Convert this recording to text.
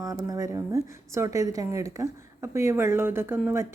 മാറുന്നവരെ ഒന്ന് സോട്ട് ചെയ്തിട്ട് അങ്ങ് എടുക്കാം. അപ്പോൾ ഈ വെള്ളം ഇതൊക്കെ ഒന്ന് വറ്റി.